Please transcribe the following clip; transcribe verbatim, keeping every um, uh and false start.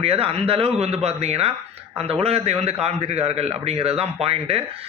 முடியாது. அந்த அளவுக்கு வந்து பார்த்தீங்கன்னா அந்த உலகத்தை வந்து காண்பிருக்கார்கள் அப்படிங்கிறது தான் பாயிண்ட்டு.